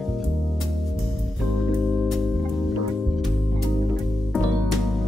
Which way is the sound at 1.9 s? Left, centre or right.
Centre.